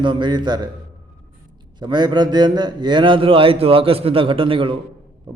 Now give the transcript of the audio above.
ಮೆರೀತಾರೆ. ಸಮಯ ಪ್ರಜ್ಞೆಯನ್ನು ಏನಾದರೂ ಆಯಿತು, ಆಕಸ್ಮಿಕ ಘಟನೆಗಳು.